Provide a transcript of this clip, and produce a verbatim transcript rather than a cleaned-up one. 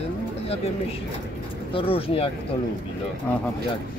No, ja wiem, myślę, to różnie jak kto lubi, no. Aha. Jak